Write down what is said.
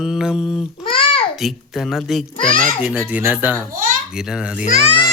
అన్నం దిక్తన దిక్తన దిన దినద దిన దిన.